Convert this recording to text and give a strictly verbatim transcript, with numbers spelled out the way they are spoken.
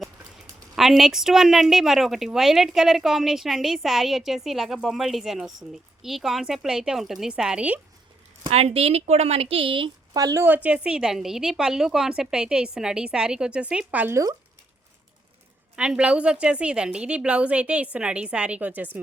And next one అండి, మరొకటి violet colour combination అండి. శారీ వచ్చేసి ఇలాగ బొమ్మల డిజైన్ వస్తుంది. ఈ కాన్సెప్ట్లో అయితే ఉంటుంది శారీ. అండ్ దీనికి కూడా మనకి పళ్ళు వచ్చేసి ఇదండి. ఇది పళ్ళు కాన్సెప్ట్ అయితే ఇస్తున్నాడు. ఈ శారీకి వచ్చేసి పళ్ళు. అండ్ బ్లౌజ్ వచ్చేసి ఇదండి. ఇది బ్లౌజ్ అయితే ఇస్తున్నాడు ఈ శారీకి వచ్చేసి.